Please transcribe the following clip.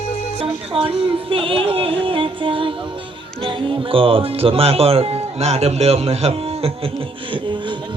ต้องทนเสียใจ ก็ส่วนมากก็หน้าเดิมๆนะครับ